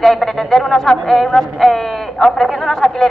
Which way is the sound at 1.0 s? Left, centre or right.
Centre.